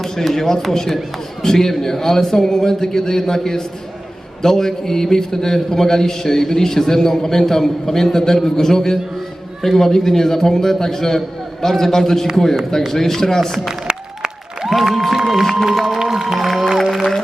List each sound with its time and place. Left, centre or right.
0.0 s speech: centre
0.3 s a man's voice: centre
13.8 s applause: right
14.7 s speech: centre
16.6 s music: centre